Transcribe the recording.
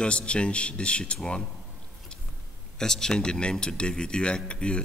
Just change this sheet 1. Let's change the name to David. You